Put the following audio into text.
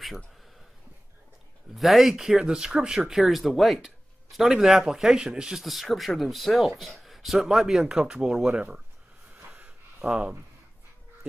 The Scripture carries the weight. It's not even the application. It's just the Scripture themselves. So it might be uncomfortable or whatever.